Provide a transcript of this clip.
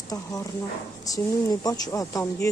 Та гарна. Ціни не бачу. А, там є.